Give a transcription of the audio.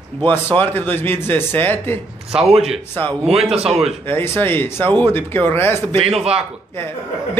Boa sorte em 2017. Saúde. Saúde. Muita saúde. É isso aí. Saúde, porque o resto... Vem no vácuo. É.